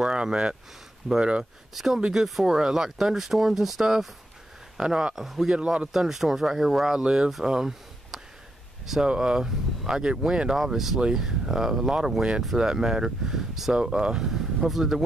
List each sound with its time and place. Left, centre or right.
0.0 s speech: right
1.7 s speech: centre
2.4 s speech: centre
5.1 s speech: centre
5.5 s speech: right
5.9 s speech: centre
10.6 s speech: centre